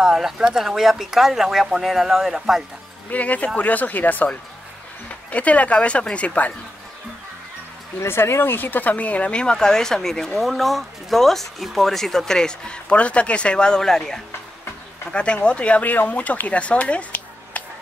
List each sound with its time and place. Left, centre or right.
0.0 s speech: centre
3.1 s speech: left
5.3 s speech: left
8.0 s speech: left